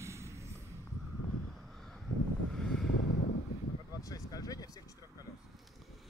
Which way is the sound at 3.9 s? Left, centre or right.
Left.